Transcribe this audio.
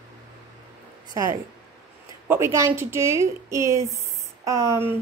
So what we're going to do is